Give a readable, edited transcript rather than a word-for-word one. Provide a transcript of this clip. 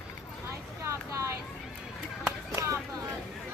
Nice job, guys. Way to stop them.